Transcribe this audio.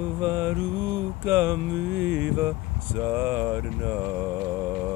Urvarukamiva Sadhana.